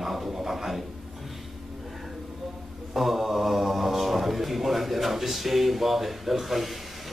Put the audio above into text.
على طول مطعم حالي. في هون عندي أنا عم جس شيء واضح للخلف.